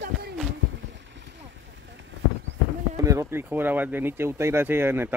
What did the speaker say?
રોટલી ખવડાવવા નીચે ઉતાર્યા છે અને.